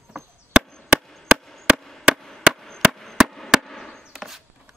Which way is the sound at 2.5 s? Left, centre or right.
Centre.